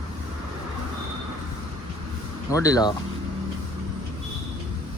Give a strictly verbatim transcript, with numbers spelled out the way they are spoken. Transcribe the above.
ನೋಡಿಲ್ಲ.